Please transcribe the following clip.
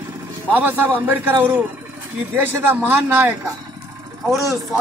ಬಾಬಾ ಸಾಹೇಬ್ ಅಂಬೇಡ್ಕರ್ ಅವರು ಈ ದೇಶದ ಮಹಾನ್ ನಾಯಕ. ಅವರು.